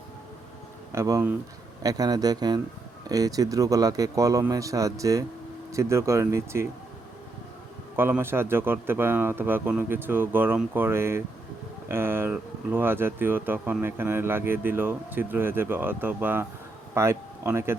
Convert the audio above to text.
এবং এখানে দেখেন এই ছিদ্রগুলাকে কলমের সাহায্যে ছিদ্র করে নিচ্ছি। কলমের সাহায্য করতে পারেন অথবা কোনো কিছু গরম করে লোহা জাতীয় তখন এখানে লাগিয়ে দিলেও ছিদ্র হয়ে যাবে, অথবা পাইপ অনেকে।